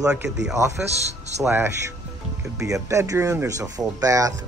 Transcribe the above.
Look at the office slash could be a bedroom. There's a full bath.